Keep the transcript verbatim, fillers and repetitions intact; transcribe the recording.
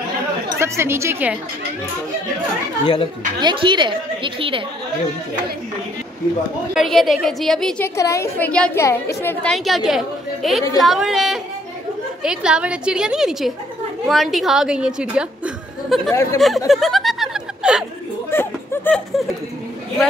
सबसे नीचे क्या है? ये अलग चीज़ है, ये खीर है, ये खीर है। और ये देखें जी, अभी चेक कराएं इसमें क्या क्या है। इसमें बताएं क्या क्या है। एक फ्लावर है, एक फ्लावर है, चिड़िया नहीं है नीचे, वो आंटी खा गई है चिड़िया।